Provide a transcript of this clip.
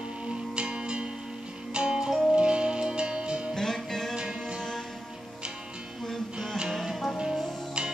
Look back at life went by.